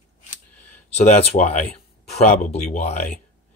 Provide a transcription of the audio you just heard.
So that's why, probably why,